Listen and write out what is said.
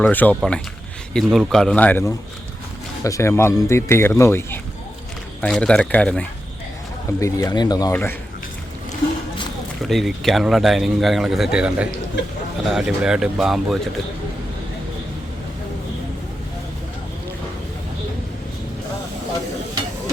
ഉള്ളൊരു ഷോപ്പാണ്. ഇന്ന് ഉദ്ഘാടനമായിരുന്നു. പക്ഷേ മന്തി തീർന്നു പോയി, ഭയങ്കര തിരക്കായിരുന്നേ. അപ്പം ബിരിയാണി ഉണ്ടെന്നോ അവിടെ. ഇവിടെ ഇരിക്കാനുള്ള ഡൈനിങ് കാര്യങ്ങളൊക്കെ സെറ്റ് ചെയ്തിട്ടുണ്ട്. നല്ല അടിപൊളിയായിട്ട് ബാമ്പ് വെച്ചിട്ട്.